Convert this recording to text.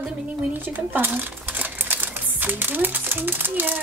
The mini weenies you can find. Let's see what's in here.